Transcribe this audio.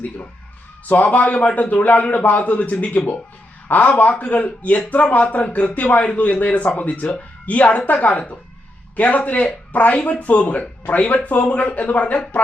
ചിന്തിക്കണം. സ്വാഭാവികമായിട്ടും തൊഴിലാളിയുടെ ഭാഗത്ത് നിന്ന് ചിന്തിക്കുമ്പോൾ ആ വാക്കുകൾ എത്രമാത്രം കൃത്യമായിരുന്നു എന്നതിനെ സംബന്ധിച്ച് ഈ അടുത്ത കാലത്തും കേരളത്തിലെ പ്രൈവറ്റ് ഫേമുകൾ എന്ന് പറഞ്ഞാൽ